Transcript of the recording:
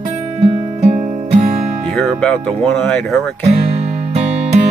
You hear about the one-eyed hurricane?